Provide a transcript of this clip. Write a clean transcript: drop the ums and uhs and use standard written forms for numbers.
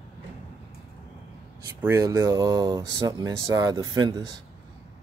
Spray a little something inside the fenders.